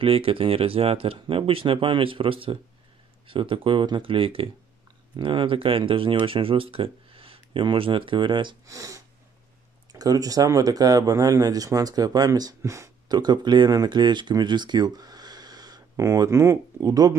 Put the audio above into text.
Наклейка, это не радиатор. Но обычная память просто с вот такой вот наклейкой. Но она такая, даже не очень жесткая. Ее можно отковырять. Короче, самая такая банальная дешманская память, только обклеенная наклеечками G-Skill. Вот, ну, удобно.